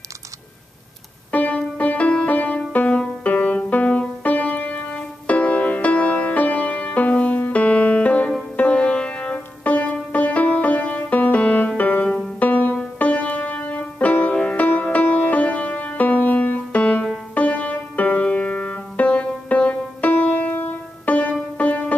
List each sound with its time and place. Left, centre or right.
1.3 s music: left
16.8 s music: centre